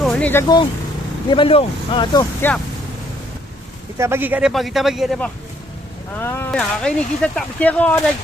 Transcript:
Oh, ni jagung. Ni bandung. Ha tu, siap. Kita bagi kat depa, kita bagi kat depa. Ha, hari ni kita tak berkira dah.